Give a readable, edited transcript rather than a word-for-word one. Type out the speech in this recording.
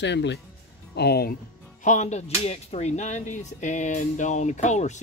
Assembly on Honda GX390s and on the Kohler.